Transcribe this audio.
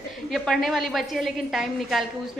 ये पढ़ने वाली बच्ची है, लेकिन टाइम निकाल के उसमें।